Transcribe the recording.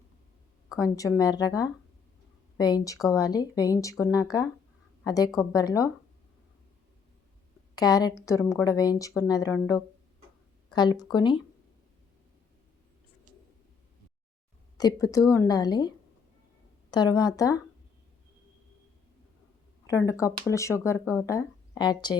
కొంచెం ఎర్రగా వేయించుకోవాలి. వేయించుకున్నాక అదే కొబ్బరిలో క్యారెట్ తురుము కూడా వేయించుకున్నది రెండు కలుపుకొని తిప్పుతూ ఉండాలి. తర్వాత 2 కప్పుల షుగర్ కూడా యాడ్ చేయాలి.